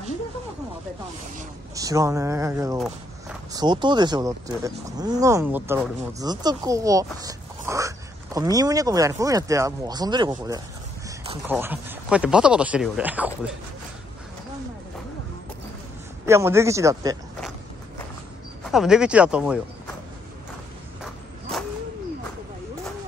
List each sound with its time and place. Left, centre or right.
1.8 s speech: centre
16.3 s speech: centre
18.7 s speech: centre
21.0 s a sound: centre